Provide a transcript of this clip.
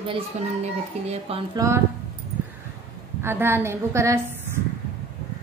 Spoon हमने भर के लिया कॉर्नफ्लोर, आधा नींबू का रस।